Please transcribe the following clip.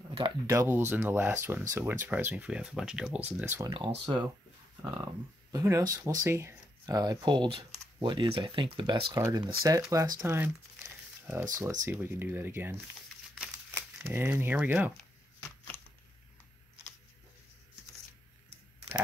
I got doubles in the last one, so it wouldn't surprise me if we have a bunch of doubles in this one also. But who knows? We'll see. I pulled what is, I think, the best card in the set last time. So let's see if we can do that again. And here we go.